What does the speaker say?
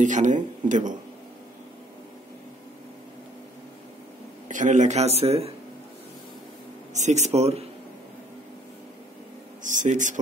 এখানে দেব। এখানে লেখা আছে 64 64।